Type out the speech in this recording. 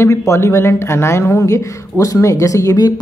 भी polyvalent anion होंगे उसमें, जैसे ये भी एक